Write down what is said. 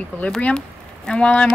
Equilibrium. And while I'm